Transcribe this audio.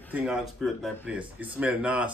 Thing and spirit in that place. It smell nasty.